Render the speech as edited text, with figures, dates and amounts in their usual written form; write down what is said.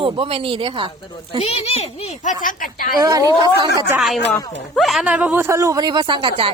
ปบ่แม่นนี่เด้อค่ะ นี่นี่นี่พระสังกัจจาย เอออันนี้พระสังกระจายบ่เฮ้ยอันนั้นพระพุทธรูปอันนี้พระสังกระจาย